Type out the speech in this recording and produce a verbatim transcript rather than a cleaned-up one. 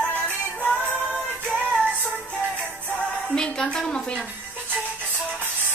Me encanta cómo afinan.